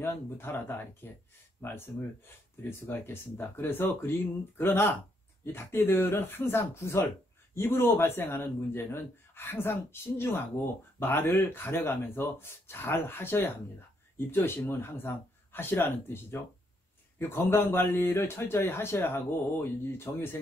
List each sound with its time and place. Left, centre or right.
0.0 s speech: left